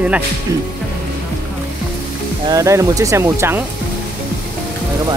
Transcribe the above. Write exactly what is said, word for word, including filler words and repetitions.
Thế này. À, đây là một chiếc xe màu trắng. Đây các bạn.